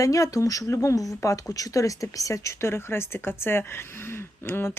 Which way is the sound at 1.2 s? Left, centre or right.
Left.